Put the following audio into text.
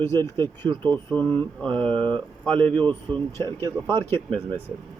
Özellikle Kürt olsun, Alevi olsun, Çerkez fark etmez mesela.